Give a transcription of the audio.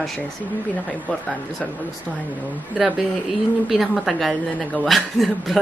Brushes. Yun yung pinaka-importante sa magustuhan nyo. Grabe, yun yung pinakamatagal na nagawa na brush.